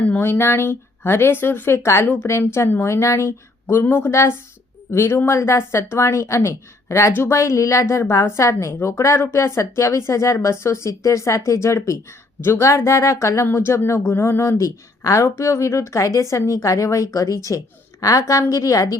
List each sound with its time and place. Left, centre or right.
0.2 s a woman's voice: left
4.1 s a woman's voice: left
14.6 s a woman's voice: left